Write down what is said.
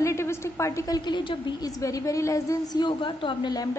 relativistic particle के लिए जब v is very very less than c होगा तो आपने लैम्डा